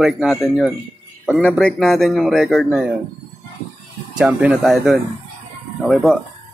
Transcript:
Break natin yun. Pag na-break natin yung record na yun, champion na tayo dun. Okay po.